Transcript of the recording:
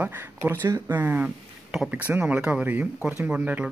കുറച്ച് ടോപ്പിക്സ് നമ്മൾ കവർ ചെയ്യും. കുറച്ച് ഇമ്പോർട്ടന്റ് ആയിട്ടുള്ള.